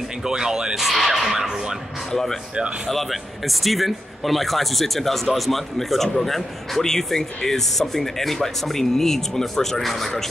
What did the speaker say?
And going all in is definitely my number one. I love it. Yeah. I love it. And Steven, one of my clients who saved $10,000 a month in the coaching program, what do you think is something that somebody needs when they're first starting online coaching?